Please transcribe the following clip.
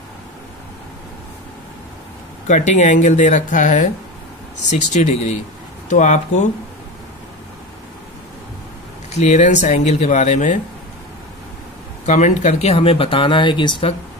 Cutting angle दे रखा है 60 degree. तो आपको क्लियरेंस एंगल के बारे में कमेंट करके हमें बताना है कि इसका।